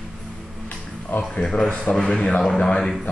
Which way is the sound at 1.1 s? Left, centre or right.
Left.